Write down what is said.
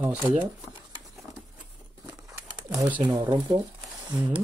Vamos allá. A ver si no lo rompo.